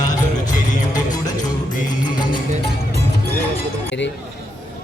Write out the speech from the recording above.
ഞാനൊരു ചിരിയുടെ കുട ചൂടി. ശരി.